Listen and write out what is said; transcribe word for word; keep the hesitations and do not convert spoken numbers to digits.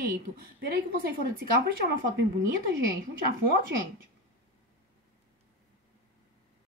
Peraí que eu vou sair fora desse carro pra tirar uma foto bem bonita, gente. Vamos tirar foto, gente?